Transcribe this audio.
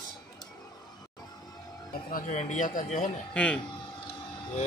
अपना जो इंडिया का जो है ना, ये।